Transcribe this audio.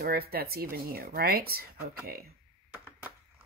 Or if that's even you, right? Okay.